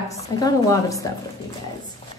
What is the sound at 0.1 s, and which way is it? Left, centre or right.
Speech, centre.